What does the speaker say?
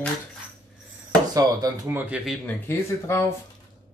Gut. So, dann tun wir geriebenen Käse drauf.